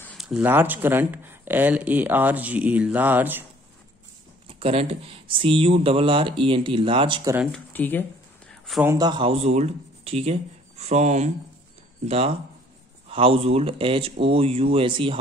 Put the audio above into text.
Large current, LARGE large current, CURRENT large current, ठीक है, from the house hold, ठीक है, from the household, HOUSE।